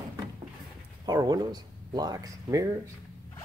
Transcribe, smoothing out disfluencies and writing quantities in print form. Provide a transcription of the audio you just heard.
Power windows, locks, mirrors.